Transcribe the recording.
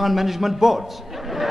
Management Boards.